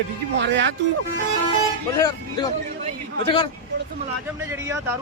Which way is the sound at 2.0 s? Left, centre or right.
Centre.